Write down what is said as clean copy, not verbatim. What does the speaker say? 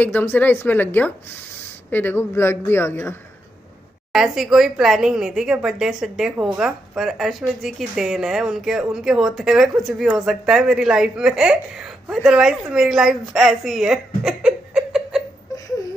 एकदम से ना इसमें लग गया, ये देखो ब्लड भी आ गया। ऐसी कोई प्लानिंग नहीं थी कि बर्थडे शड्डे होगा, पर अश्मित जी की देन है, उनके होते हुए कुछ भी हो सकता है मेरी लाइफ में, अदरवाइज तो मेरी लाइफ ऐसी ही है।